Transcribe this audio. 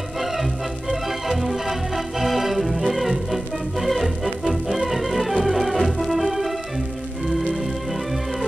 (no speech)